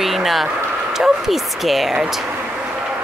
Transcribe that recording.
Don't be scared.